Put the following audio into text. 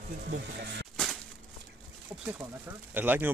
Dit bompakket. Op zich wel lekker. Het lijkt nu.